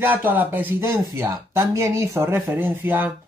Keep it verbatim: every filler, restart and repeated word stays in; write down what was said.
Candidato a la presidencia también hizo referencia.